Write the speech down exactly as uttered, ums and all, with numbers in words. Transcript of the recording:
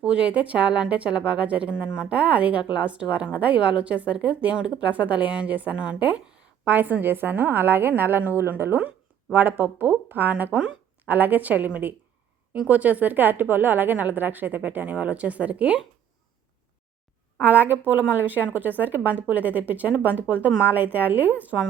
పూజ అయితే చాలా అంటే చాలా బాగా జరిగిందనమాట. అది కాక లాస్ట్ వారం కదా. ఇవాళ వచ్చేసరికి దేవుడికి ప్రసాదాలు ఏమేమి చేశాను అంటే పాయసం చేశాను, అలాగే నల్ల నువ్వులుండలు, వడపప్పు, పానకం, అలాగే చలిమిడి, ఇంకొచ్చేసరికి అరటిపళ్ళు, అలాగే నల్ల ద్రాక్ష అయితే పెట్టాను ఇవాళ వచ్చేసరికి. అలాగే పూలమాల విషయానికి వచ్చేసరికి బంతిపూలు అయితే తెప్పించాను. బంతిపూలతో మాల అయితే అల్లి స్వామి.